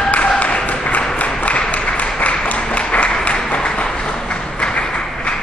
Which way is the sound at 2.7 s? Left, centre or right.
Left.